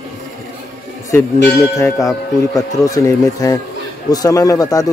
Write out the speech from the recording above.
से निर्मित है, पूरी पत्थरों से निर्मित हैं। उस समय मैं बता दूं।